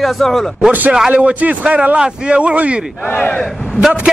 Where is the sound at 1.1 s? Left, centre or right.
Right.